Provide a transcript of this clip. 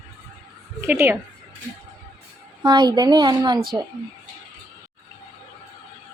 കിട്ടിയോ? ആ, ഇതന്നെ ഞാനും വാങ്ങിച്ചത്.